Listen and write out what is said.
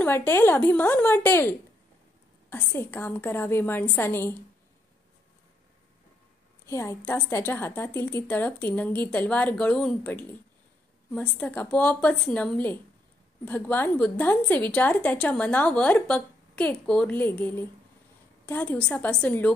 वाटेल, अभिमान वाटेल असे काम करावे माणसाने. हे ऐकताच त्याच्या हातातील ती तळपती नंगी तलवार गळून पडली. मस्तक आपोआपच नमले. भगवान बुद्धांचे विचार त्याच्या मनावर पक्के कोरले गेले. त्या दिवसापासून लोक.